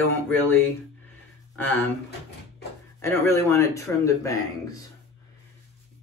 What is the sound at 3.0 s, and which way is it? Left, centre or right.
Speech, centre.